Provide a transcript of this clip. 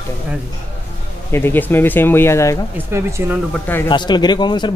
हाँ जी। ये देखिए इसमें भी सेम वही आ जाएगा। इसमें भी चिनोन दुपट्टा आएगा। आजकल grey common sir.